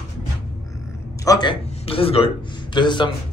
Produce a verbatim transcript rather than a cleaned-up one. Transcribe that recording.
Okay, this is good. This is some.